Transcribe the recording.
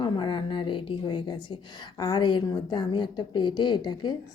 আমার রান্না রেডি হয়ে গেছে। আর এর মধ্যে আমি একটা প্লেটে এটাকে।